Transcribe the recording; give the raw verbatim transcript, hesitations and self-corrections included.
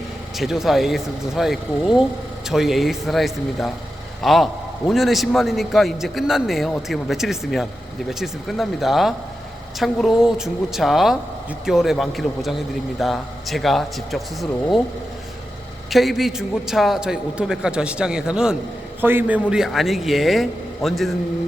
제조사 에이에스도 살아있고 저희 에이에스 살아있습니다. 아, 오 년에 십만이니까 이제 끝났네요. 어떻게 보면 며칠 있으면 이제 며칠 있으면 끝납니다. 참고로 중고차 육 개월에 만 킬로 보장해드립니다. 제가 직접 스스로. 케이비 중고차 저희 오토메카 전시장에서는 허위 매물이 아니기에 언제든.